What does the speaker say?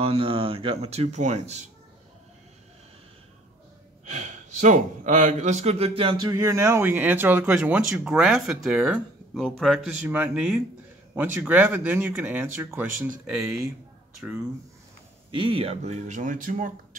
On, got my 2 points. So let's go look down through here now. We can answer all the questions. Once you graph it there, a little practice you might need. Once you graph it, then you can answer questions A through E, I believe. There's only two